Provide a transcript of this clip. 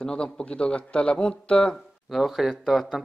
Se nota un poquito gastada la punta, la hoja ya está bastante